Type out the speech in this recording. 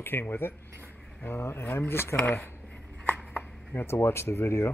Came with it, and I'm just gonna, you have to watch the video.